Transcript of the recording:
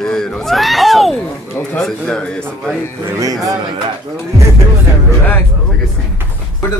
Yeah, don't touch. Oh! Don't touch. Sit down, yeah, sit down. Yeah, we ain't doing none of that. Relax, bro. Take a seat.